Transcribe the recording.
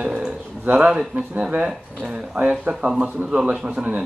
Zarar etmesine ve ayakta kalmasını zorlaşmasına neden.